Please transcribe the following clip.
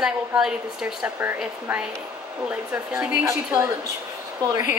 Tonight we'll probably do the stair stepper if my legs are feeling She thinks she pulled her